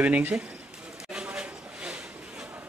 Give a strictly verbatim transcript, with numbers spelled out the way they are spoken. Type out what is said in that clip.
Ningsih.